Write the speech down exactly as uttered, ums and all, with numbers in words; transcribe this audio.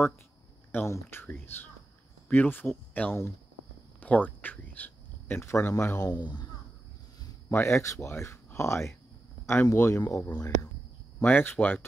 Elm trees, beautiful elm park trees in front of my home. My ex-wife, hi, I'm William Oberlander. My ex-wife